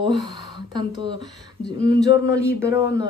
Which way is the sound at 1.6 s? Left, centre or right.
Left.